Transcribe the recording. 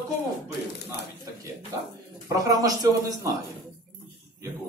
Випадково вбили навіть таке. Так? Програма ж цього не знає. Яку.